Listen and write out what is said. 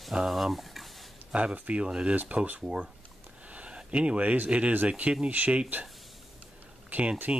I have a feeling it is post-war. Anyways, it is a kidney-shaped canteen.